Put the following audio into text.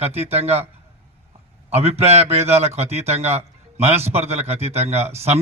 అతీతంగా, అభిప్రాయ భేదాలకు అతీతంగా, మనస్పర్ధలకు అతీతంగా.